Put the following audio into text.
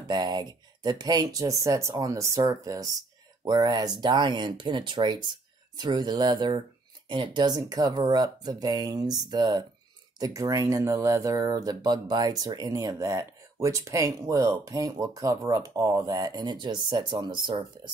Bag. The paint just sets on the surface, whereas dyeing penetrates through the leather and it doesn't cover up the veins, the grain in the leather, the bug bites, or any of that, which paint will. Paint will cover up all that, and it just sets on the surface.